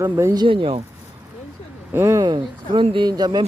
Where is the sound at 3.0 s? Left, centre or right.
Right.